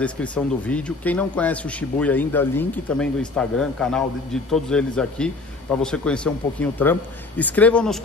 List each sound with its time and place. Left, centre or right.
0.0 s speech: centre